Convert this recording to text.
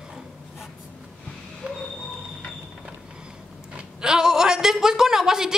Después con agua aceite.